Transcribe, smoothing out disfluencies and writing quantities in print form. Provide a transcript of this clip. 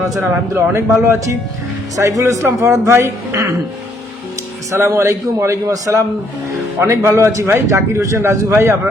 আছেন? আলহামদুলিল্লাহ অনেক ভালো আছি। সাইফুল ইসলাম ফরহাদ ভাই, আসসালামু আলাইকুম। ওয়ালাইকুম আসসালাম, অনেক ভালো আছি ভাই। জাকির হোসেন রাজু ভাই,